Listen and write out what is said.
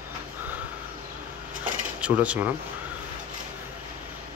చూడొచ్చు మనం.